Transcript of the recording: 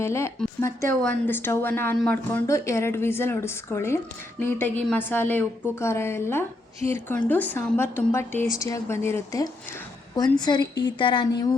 ಮೇಲೆ ಮತ್ತೆ ಒಂದು ಸ್ಟೌವನ್ನು ಆನ್ ಮಾಡಿಕೊಂಡು 2 ವಿಸಲ್ ಹೊಡೆಸ್ಕೊಳ್ಳಿ. ನೀಟಾಗಿ ಮಸಾಲೆ, ಉಪ್ಪು, ಖಾರ ಎಲ್ಲ ಹೀರ್ಕೊಂಡು ಸಾಂಬಾರು ತುಂಬ ಟೇಸ್ಟಿಯಾಗಿ ಬಂದಿರುತ್ತೆ. ಒಂದ್ಸರಿ ಈ ಥರ ನೀವು.